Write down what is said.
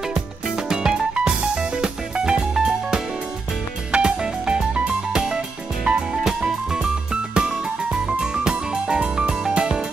(no speech)